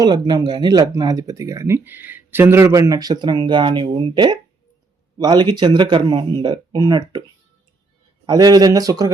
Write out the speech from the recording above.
లగ్నం కానీ లగ్నాధిపతి కానీ చంద్రుడి పడిన నక్షత్రం కానీ ఉంటే వాళ్ళకి చంద్రకర్మ ఉన్నట్టు. అదేవిధంగా శుక్ర.